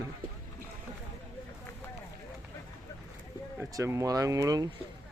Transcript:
হচ্ছে মারাং মুরুং।